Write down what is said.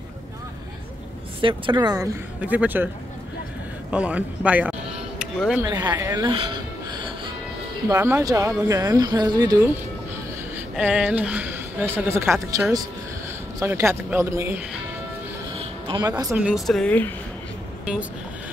Sit, turn around. Take a picture. Hold on. Bye, y'all. We're in Manhattan. By my job again, as we do. And that's like it's a Catholic church. It's like a Catholic bell to me. I got some news today. News.